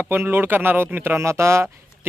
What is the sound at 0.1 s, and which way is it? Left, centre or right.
Speech, right.